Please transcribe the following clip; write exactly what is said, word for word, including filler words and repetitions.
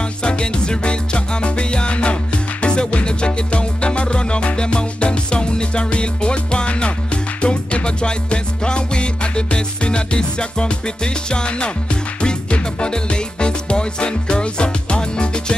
Against the real champion. Me say when you check it out, them a run up, them out, them sound it a real old pan. Don't ever try test, cause we are the best in a this your competition. We get up for the ladies, boys and girls on the.